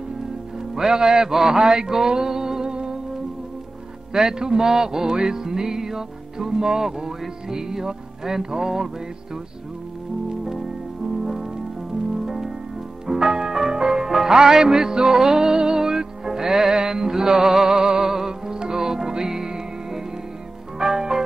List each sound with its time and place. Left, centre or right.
0.7 s speech: centre
1.3 s mantra: centre
4.1 s music: centre
12.3 s music: centre